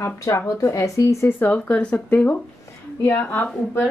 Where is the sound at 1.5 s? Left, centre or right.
Left.